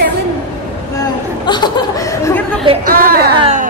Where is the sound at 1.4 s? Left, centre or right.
Centre.